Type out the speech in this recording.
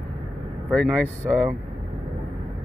Very nice.